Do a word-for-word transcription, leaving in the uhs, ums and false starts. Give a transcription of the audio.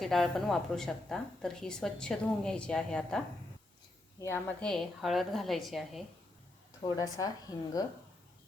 डाळ पण वापरू शकता. तर ही स्वच्छ धुवून घ्यायची आहे. आता यामध्ये हळद घालायची आहे, थोडासा हिंग.